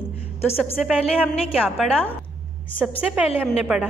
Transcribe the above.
तो सबसे पहले हमने क्या पढ़ा? सबसे पहले हमने पढ़ा।